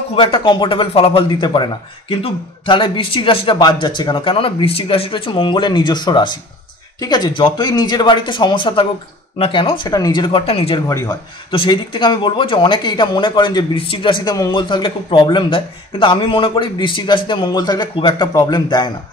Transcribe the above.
খুব একটা কমফোর্টেবল ফলাফল দিতে পারে না। কিন্তু তাহলে বৃশ্চিক রাশিটা বাদ যাচ্ছে কেন? কেননা বৃশ্চিক রাশিটা হচ্ছে মঙ্গলের নিজস্ব রাশি, ঠিক আছে? যতই নিজের বাড়িতে সমস্যা থাকুক না কেন, সেটা নিজের ঘরটা নিজের ঘরই হয়। তো সেই দিক থেকে আমি বলবো যে অনেকে এটা মনে করেন যে বৃশ্চিক রাশিতে মঙ্গল থাকলে খুব প্রবলেম দেয়, কিন্তু আমি মনে করি বৃশ্চিক রাশিতে মঙ্গল থাকলে খুব একটা প্রবলেম দেয় না।